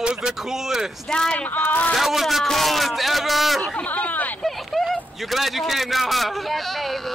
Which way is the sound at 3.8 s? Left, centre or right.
Left.